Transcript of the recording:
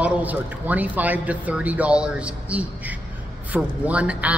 Bottles are $25 to $30 each for 1 ounce.